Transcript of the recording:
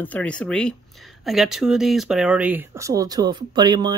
33. I got two of these, but I already sold it to a buddy of mine.